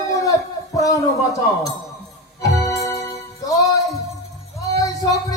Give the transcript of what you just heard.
মনে প্রাণ বাঁচাও। জয় জয়।